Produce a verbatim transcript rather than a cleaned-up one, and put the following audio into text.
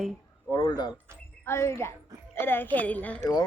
Oral ডাল। এটা খেয়ে নিলাম। এই।